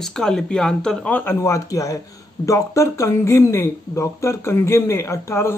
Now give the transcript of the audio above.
इसका लिप्यांतरण और अनुवाद किया है। डॉक्टर कंगिम ने 18।